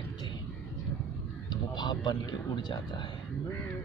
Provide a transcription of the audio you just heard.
तो वो भाप बन के उड़ जाता है।